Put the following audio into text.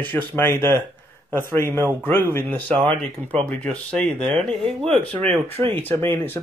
It's just made a 3mm groove in the side, you can probably just see there, and it works a real treat. I mean, it's a